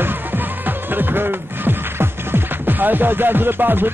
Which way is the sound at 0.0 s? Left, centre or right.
Right.